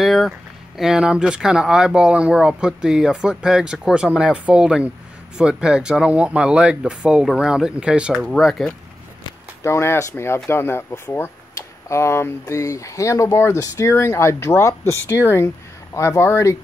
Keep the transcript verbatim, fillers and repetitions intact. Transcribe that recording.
There, and I'm just kind of eyeballing where I'll put the uh, foot pegs. Of course, I'm gonna have folding foot pegs. I don't want my leg to fold around it in case I wreck it. Don't ask me, I've done that before. Um, the handlebar, the steering, I dropped the steering. I've already